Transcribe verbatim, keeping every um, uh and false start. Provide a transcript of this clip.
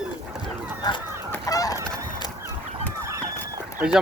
এই যে।